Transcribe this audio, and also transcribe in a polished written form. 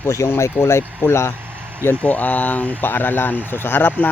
Tapos yung may kulay pula, yun po ang paaralan. So sa harap na.